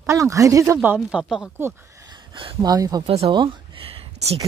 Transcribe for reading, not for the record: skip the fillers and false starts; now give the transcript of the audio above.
빨랑 가야 돼서 마음이 바빠갖고, 마음이 바빠서 지금.